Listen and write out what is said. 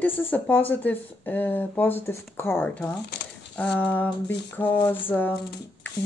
This is a positive card, huh? Because.